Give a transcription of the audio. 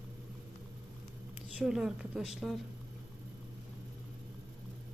Şöyle arkadaşlar.